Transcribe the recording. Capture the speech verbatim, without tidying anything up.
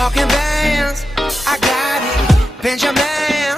Talking bands, I got it. Benjamin.